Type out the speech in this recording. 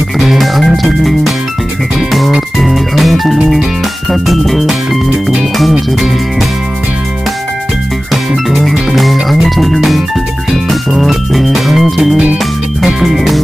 Birthday Anjali, happy birthday Anjali, happy birthday to Anjali. Happy birthday Anjali, happy birthday Anjali, happy.